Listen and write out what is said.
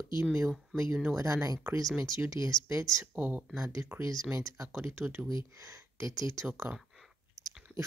Email, may you know whether na increasement you dey expect or na decreasement according to the way they take talk am. If